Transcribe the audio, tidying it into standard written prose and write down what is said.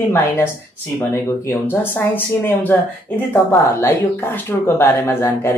Minus सी भनेको के हुन्छ? साइन सी नै हुन्छ। यदि तपाईहरुलाई यो कास्ट रुलको बारेमा जानकारी।